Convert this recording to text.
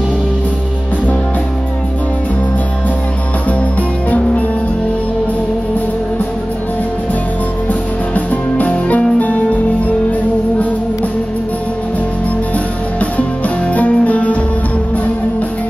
(no speech)